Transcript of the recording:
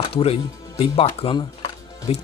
Aí, bem bacana, bem.